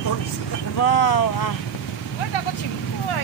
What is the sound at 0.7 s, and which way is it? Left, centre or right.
Speech, left.